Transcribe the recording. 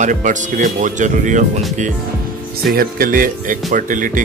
हमारे बर्ड्स के लिए बहुत ज़रूरी है, उनकी सेहत के लिए, एक फर्टिलिटी।